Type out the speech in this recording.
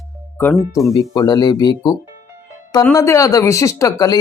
ಕಣ್ತುಂಬಿಕೊಳ್ಳಲೇಬೇಕು. ತನ್ನದೇ ಆದ ವಿಶಿಷ್ಟ ಕಲೆ.